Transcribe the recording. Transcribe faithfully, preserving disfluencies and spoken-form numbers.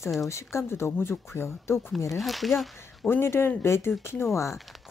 식감도 너무 좋고요. 또 구매를 하고요. 오늘은 레드 키노아.